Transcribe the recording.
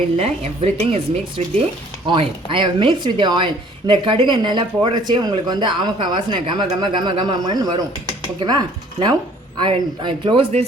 இல்லை, everything is mixed with the oil. I have mixed with the oil. இந்த கடுகு நல்லா போடுறச்சே உங்களுக்கு வந்து ஆவக்காய் வாசனை கம கம கம கமன்னு வரும். ஓகேவா? Now I close this.